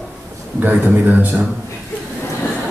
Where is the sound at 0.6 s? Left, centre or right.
Right.